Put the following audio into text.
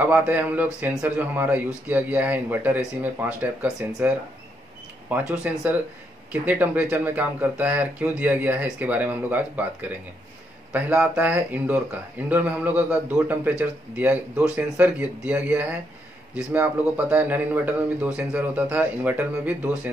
अब आते हैं हम लोग सेंसर जो हमारा यूज़ किया गया है इन्वर्टर एसी में, 5 टाइप का सेंसर। पांचों सेंसर कितने टेम्परेचर में काम करता है और क्यों दिया गया है, इसके बारे में हम लोग आज बात करेंगे। पहला आता है इंडोर का। इंडोर में हम लोगों का दो टेम्परेचर दिया, दो सेंसर दिया गया है, जिसमें आप लोगों को पता है नॉन इन्वर्टर में भी दो सेंसर होता था, इन्वर्टर में भी दो।